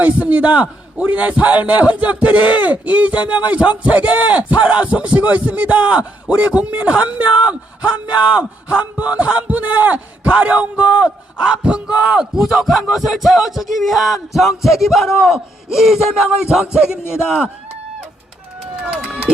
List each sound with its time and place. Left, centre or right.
0.0 s a man's voice: right